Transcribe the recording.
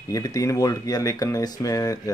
ये भी 3 वोल्ट की है, लेकिन इसमें